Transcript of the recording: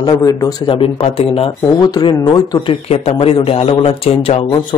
அளவு டோசேஜ் அப்படின்னு பார்த்தீங்கன்னா ஒவ்வொருத்தருடைய நோய் தொற்றிற்கு ஏற்ற மாதிரி இதோடைய அளவுலாம் சேஞ்ச் ஆகும். ஸோ